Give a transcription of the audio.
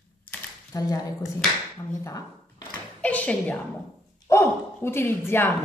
Tagliare così a metà e scegliamo o utilizziamo.